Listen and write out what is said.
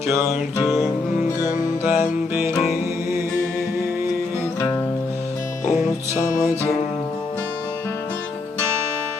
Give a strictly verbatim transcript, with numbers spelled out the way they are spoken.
Gördüğüm günden beri unutamadım.